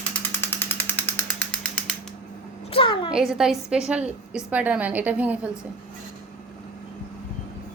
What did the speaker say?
এই যে তার স্পেশাল স্পাইডারম্যান, এটা ভেঙে ফেলছে।